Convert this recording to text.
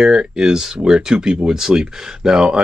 Here is where two people would sleep. Now,